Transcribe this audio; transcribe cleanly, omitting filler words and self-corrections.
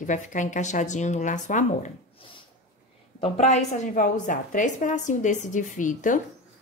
Que vai ficar encaixadinho no laço amora. Então, pra isso, a gente vai usar 3 pedacinhos desse de fita.